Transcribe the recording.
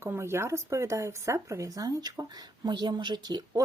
Якому я розповідаю все про в'язанечко в моєму житті.